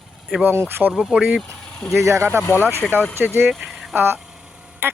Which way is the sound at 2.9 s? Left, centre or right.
Right.